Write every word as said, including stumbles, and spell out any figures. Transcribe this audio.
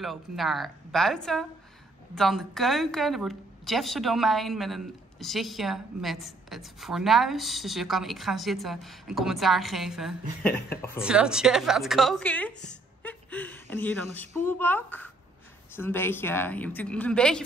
Loopt naar buiten. Dan de keuken. Er wordt Jeff's domein met een zitje met het fornuis. Dus daar kan ik gaan zitten en commentaar geven. Terwijl Jeff aan het koken is. En hier dan een spoelbak. Dus een beetje, je moet een beetje.